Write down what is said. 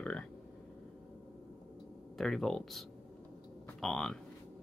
30 volts on.